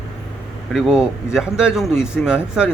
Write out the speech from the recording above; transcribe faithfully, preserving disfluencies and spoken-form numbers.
그리고 이제 한 달 정도 있으면 햅쌀이.